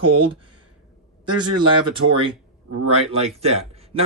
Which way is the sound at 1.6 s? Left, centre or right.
Centre.